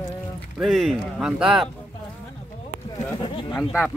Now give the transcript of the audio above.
Wih, mantap. Mantap.